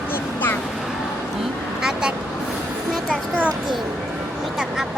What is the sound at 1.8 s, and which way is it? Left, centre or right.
Vehicle, centre.